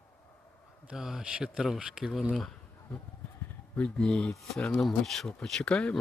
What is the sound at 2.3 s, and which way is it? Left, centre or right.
Speech, centre.